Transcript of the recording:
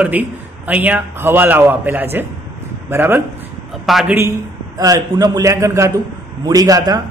પરથી અહીંયા હવાલાઓ આપેલા છે, બરાબર? પાઘડી, પુનઃ મૂલ્યાંકન ખાતું, મૂડી ખાતા.